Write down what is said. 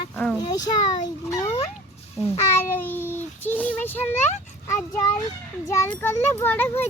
ওইসব নুন আর ওই চিনি মেশালে আর জল জল করলে বরফ হয়ে।